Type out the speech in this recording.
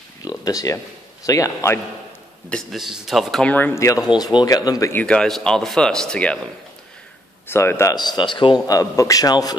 This year. So yeah, this is the Telfer Common Room. The other halls will get them, but you guys are the first to get them. So that's cool. Bookshelf.